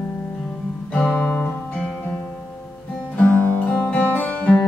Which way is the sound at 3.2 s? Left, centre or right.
Centre.